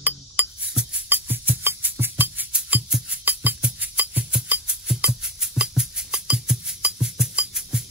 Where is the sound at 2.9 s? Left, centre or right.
Centre.